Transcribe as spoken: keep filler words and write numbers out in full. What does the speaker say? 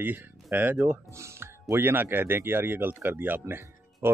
है जो वो ये ना कह दें कि यार ये गलत कर दिया आपने। और।